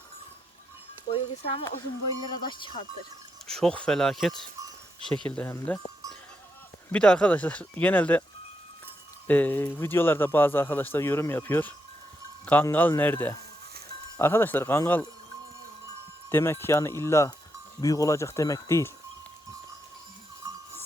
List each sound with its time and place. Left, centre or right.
1.0 s speech: centre
3.4 s speech: centre
6.9 s speech: centre
9.2 s speech: centre
16.3 s speech: centre